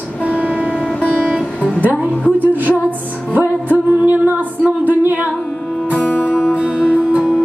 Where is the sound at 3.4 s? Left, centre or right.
Right.